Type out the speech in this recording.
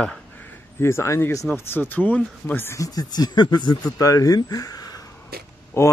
Hier ist einiges noch zu tun. Man sieht, die Tiere sind total hin.